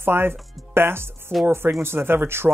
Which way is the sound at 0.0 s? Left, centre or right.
Right.